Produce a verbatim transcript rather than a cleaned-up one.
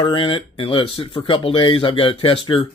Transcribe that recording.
In it and let it sit for a couple days. I've got a tester.